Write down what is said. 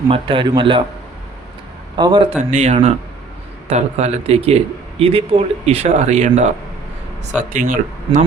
മറ്റാരുമല്ല, അവർ തന്നെയാണ്. തൽക്കാലത്തേക്ക് ഇതിപ്പോൾ ഇഷ അറിയേണ്ട. സത്യങ്ങൾ.